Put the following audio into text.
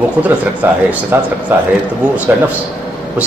वो कुदरत रखता है, इस्तिताअत रखता है, तो वो उसका नफ्स।